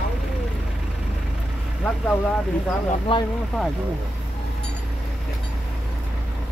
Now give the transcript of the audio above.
Lắc đầu ra thì sao được? Lay mới phải chứ nhỉ.